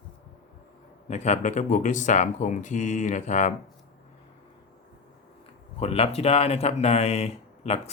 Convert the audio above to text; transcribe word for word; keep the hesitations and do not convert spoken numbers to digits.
นะครับแล้วก็บวกด้วย สาม คงที่นะครับ ผลลัพธ์ที่ได้นะครับในหลัก